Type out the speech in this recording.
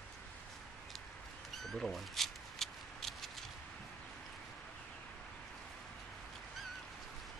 That's the little one.